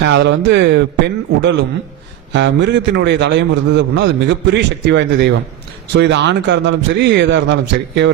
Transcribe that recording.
அதில் வந்து பெண் உடலும் மிருகத்தினுடைய தலையும் இருந்தது அப்படின்னா அது மிகப்பெரிய சக்தி வாய்ந்த தெய்வம். ஸோ இது ஆணுக்காக இருந்தாலும் சரி, எதாக இருந்தாலும் சரி.